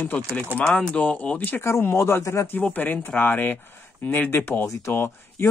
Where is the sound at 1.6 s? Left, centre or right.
Left.